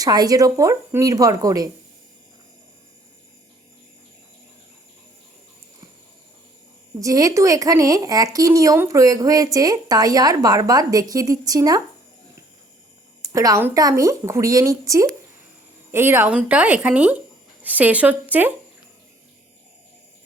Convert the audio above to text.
সাইজের ওপর নির্ভর করে। যেহেতু এখানে একই নিয়ম প্রয়োগ হয়েছে তাই আর বারবার দেখিয়ে দিচ্ছি না। রাউন্ডটা আমি ঘুরিয়ে নিচ্ছি। এই রাউন্ডটা এখানেই শেষ হচ্ছে।